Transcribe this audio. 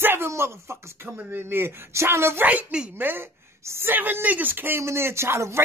Seven motherfuckers coming in there trying to rape me, man. Seven niggas came in there trying to rape.